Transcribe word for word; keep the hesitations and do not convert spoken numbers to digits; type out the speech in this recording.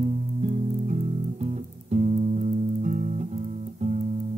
(no speech)